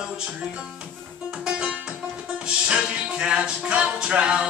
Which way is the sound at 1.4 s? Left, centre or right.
Centre.